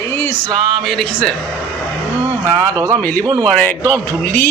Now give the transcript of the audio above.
ইছ ৰাম, এই দেখিছে, দৰ্জা মেলিব নোৱাৰে, একদম ধূলি।